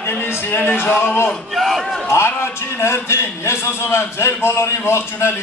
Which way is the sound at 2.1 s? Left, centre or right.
Left.